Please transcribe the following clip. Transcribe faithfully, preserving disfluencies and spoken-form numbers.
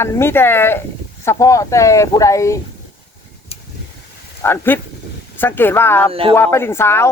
อันมีแต่เฉพาะแต่ผู้ใด อันพิษ สังเกตว่าผัวไปดินสาว